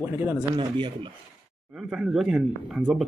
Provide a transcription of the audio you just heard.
وإحنا كده نزلنا بيها كلها. تمام. فإحنا دلوقتي هنظبط.